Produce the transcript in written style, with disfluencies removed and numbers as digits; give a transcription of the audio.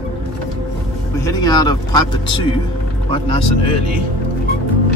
We're heading out of Piper 2 quite nice and early.